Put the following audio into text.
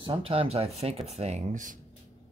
Sometimes I think of things.